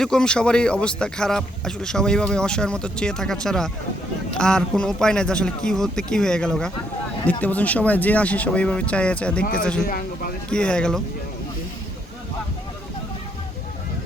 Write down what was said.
এরকম সবারই অবস্থা খারাপ। আসলে সবাই এইভাবে অসহায়ের মতো চেয়ে থাকা ছাড়া আর কোনো উপায় নাই যে আসলে কি হতে কি হয়ে গেল গা। দেখতে পাচ্ছেন সবাই যে আসে সবাই এইভাবে চায় চায় দেখতেছে আসলে কি হয়ে গেল।